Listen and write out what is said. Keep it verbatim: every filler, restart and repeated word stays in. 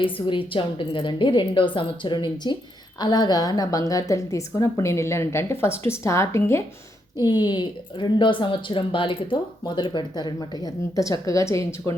వయసు రీత్యా ఉంటుంది కదండి, రెండో సంవత్సరం నుంచి. అలాగా నా బంగారు తల్లిని తీసుకొని అప్పుడు నేను వెళ్ళానంట. అంటే ఫస్ట్ స్టార్టింగే ఈ రెండో సంవత్సరం బాలికతో మొదలు పెడతారనమాట. ఎంత చక్కగా చేయించుకున్నారు.